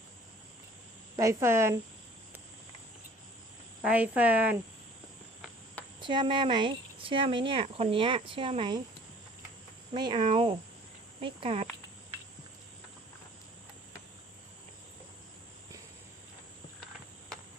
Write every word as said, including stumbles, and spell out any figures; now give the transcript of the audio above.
ใบเฟิร์น ใบเฟิร์น เชื่อแม่ไหม เชื่อไหมเนี่ย คนเนี้ย เชื่อไหม ไม่เอา ไม่กัด